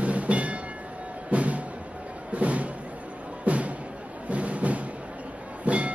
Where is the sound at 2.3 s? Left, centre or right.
Right.